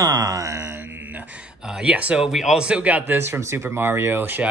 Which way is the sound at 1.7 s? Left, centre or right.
Centre.